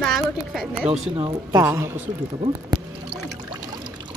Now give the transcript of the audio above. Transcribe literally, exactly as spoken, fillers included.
Da água, o que que faz mesmo? Dá o sinal, dá o Tá. sinal pra subir, tá bom?